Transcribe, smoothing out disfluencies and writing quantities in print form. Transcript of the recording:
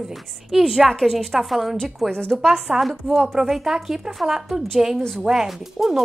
Vez. E já que a gente está falando de coisas do passado, vou aproveitar aqui para falar do James Webb, o